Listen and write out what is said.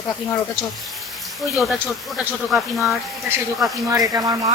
কাকিমার, ওটা ছোট, ওই যে ওটা ছোট কাকিমার, এটা সেজো কাকিমার, এটা আমার মা।